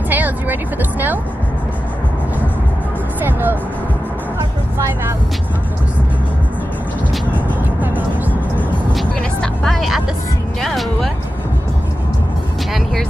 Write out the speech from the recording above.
Tails, you ready for the snow? I said no. For 5 hours almost. 5 hours. We're gonna stop by at the snow. And here's